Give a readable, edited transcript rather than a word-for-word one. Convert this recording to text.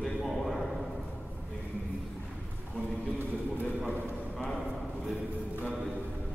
Dejo ahora en condiciones de poder participar, poder disfrutar de